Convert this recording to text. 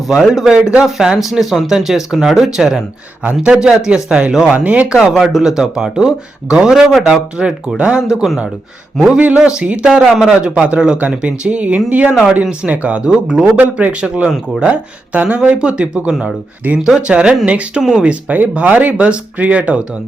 World wide గా fans ని సొంతం చేసుకున్నాడు చరణ్. అంతర్జాతీయ స్థాయిలో అనేక అవార్డులతో పాటు గౌరవ డాక్టరేట్ కూడా అందుకున్నాడు. మూవీలో సీతారామరాజు పాత్రలో కనిపించి ఇండియన్ ఆడియన్స్ నే కాదు, గ్లోబల్ ప్రేక్షకులను కూడా తన వైపు తిప్పుకున్నాడు. దీంతో చరణ్ నెక్స్ట్ మూవీస్ పై భారీ బజ్ క్రియేట్ అవుతోంది.